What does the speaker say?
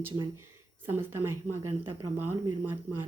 సమస్త మహిమ, ఘనత, ప్రభావాలు మీరు మాత్రం.